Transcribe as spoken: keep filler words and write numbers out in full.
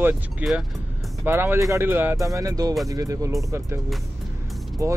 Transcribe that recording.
बज गया, बारह बजे गाड़ी लगाया था मैंने, दो बज गए देखो लोड करते हुए। बहुत।